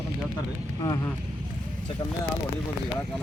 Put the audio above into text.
ಅಂತ ಹೇಳ್ತಾರೆ ರೀ. ಹಾಂ ಹಾಂ ಹೆಚ್ಚು ಕಮ್ಮಿ ಹಾಲು ಹೊಡಿಬೋದು ರೀ, ಹೇಳಕ್ಕಾಗಲ್ಲ.